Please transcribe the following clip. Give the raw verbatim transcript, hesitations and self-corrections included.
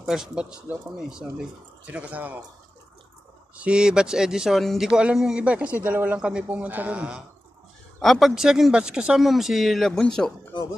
First batch daw kami, sabi. Sino kasama mo? Si Batch Edison, hindi ko alam yung iba kasi dalawa lang kami pumunta ron. Ah, pag second batch, kasama mo si Labunso. Oh,